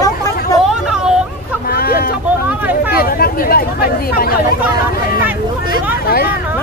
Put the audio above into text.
Bố nó ốm, không có tiền cho bố nó mày Kiệt nó đang bị bệnh, bệnh gì mà nhà bệnh đấy.